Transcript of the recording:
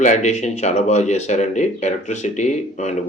Plantation చాలా బాగా చేశారండి. Electricity and.